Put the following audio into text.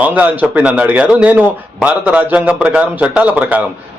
రాంగా అని చెప్పి నన్ను అడిగారు. నేను భారత రాజ్యాంగం ప్రకారం, చట్టాల ప్రకారం.